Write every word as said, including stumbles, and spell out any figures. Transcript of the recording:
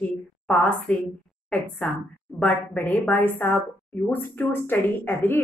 He passed in exam. But Bade Bhai Sahab used to study every.